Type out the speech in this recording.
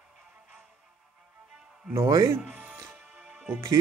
Neu. Okay.